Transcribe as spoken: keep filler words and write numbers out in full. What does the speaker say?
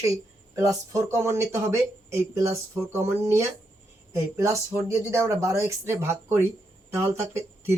Plus four common নিতে হবে। এই plus four common নিয়ে এই প্লাস ফোর দিয়ে যদি আমরা বারো এক্স রে ভাগ করি, তাহলে থাকবে থ্রি।